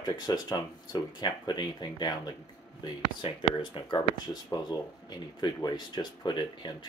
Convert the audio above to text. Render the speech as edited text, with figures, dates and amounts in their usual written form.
System, so we can't put anything down the sink. There is no garbage disposal, any food waste, just put it into